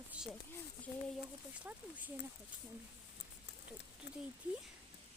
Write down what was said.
Вже я його пройшла, тому що я не хочу на нього туди йти.